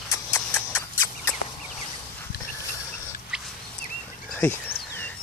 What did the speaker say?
Hey.